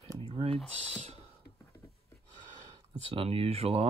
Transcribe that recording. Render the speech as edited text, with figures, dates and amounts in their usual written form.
Penny Reds. That's an unusual